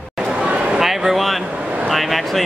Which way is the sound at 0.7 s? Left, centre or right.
Centre.